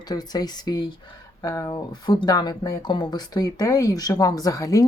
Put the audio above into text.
Цей свій фундамент, на якому ви стоїте, і вже вам взагалі.